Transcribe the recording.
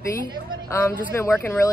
Just been working really